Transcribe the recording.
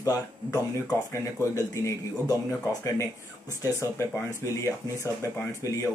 बार Dominic रॉफ्टर ने कोई गलती नहीं की और डोमिनिक रॉफ्टर ने उसके सर्व पे पॉइंट्स भी लिए, अपनी सर्व पे पॉइंट्स भी लिए।